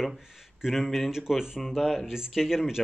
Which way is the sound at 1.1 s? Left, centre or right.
Centre.